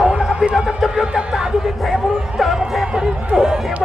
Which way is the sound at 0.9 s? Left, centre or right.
Centre.